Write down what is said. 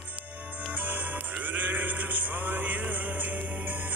Würde ich durchs Feuer gehen.